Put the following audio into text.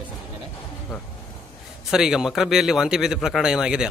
Sir, ಈಗ ಮಕರಬ್ಬಿಯಲ್ಲಿ ವಾಂತಿ ಭೇದಿ ಪ್ರಕರಣ ಏನಾಗಿದೆ?